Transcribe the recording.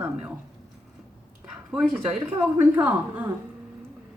안 매워. 자, 보이시죠? 이렇게 먹으면요.